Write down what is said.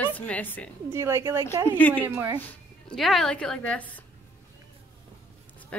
Just missing. Do you like it like that or you want it more? Yeah, I like it like this.